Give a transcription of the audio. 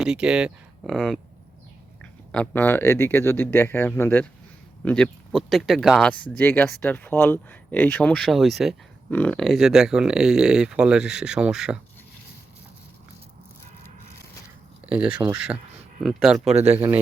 এদিকে আপনার এদিকে যদি দেখায় আপনাদের যে প্রত্যেকটা গাছ, যে গাছটার ফল এই সমস্যা হয়েছে, এই যে দেখুন এই ফলের সমস্যা, এই যে সমস্যা। তারপরে দেখেন।